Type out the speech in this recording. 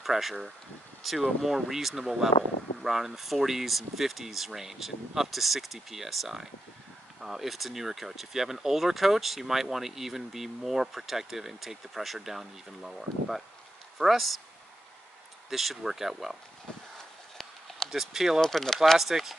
Pressure to a more reasonable level, around in the 40s and 50s range, and up to 60 PSI if it's a newer coach. If you have an older coach, you might want to even be more protective and take the pressure down even lower. But for us, this should work out well. Just peel open the plastic.